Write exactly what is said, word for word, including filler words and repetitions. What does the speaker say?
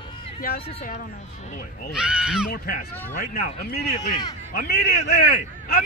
Yeah, I was gonna say, I don't know. All the way, all the way. Two more passes right now. Immediately. Immediately.